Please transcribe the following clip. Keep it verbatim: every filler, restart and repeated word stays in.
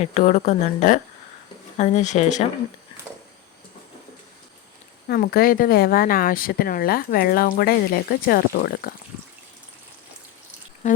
ഇട്ട് കൊടുക്കുന്നുണ്ട്. അതിനുശേഷം നമുക്ക് ഇത് വേവാൻ ആവശ്യത്തിനുള്ള വെള്ളവും കൂടെ ഇതിലേക്ക് ചേർത്ത് കൊടുക്കാം.